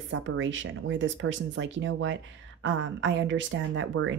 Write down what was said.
Separation, where this person's like, you know what? I understand that we're in